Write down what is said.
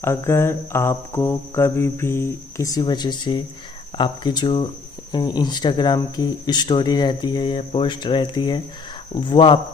अगर आपको कभी भी किसी वजह से आपकी जो इंस्टाग्राम की स्टोरी रहती है या पोस्ट रहती है वो आप।